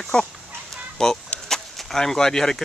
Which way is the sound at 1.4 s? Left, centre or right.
Centre.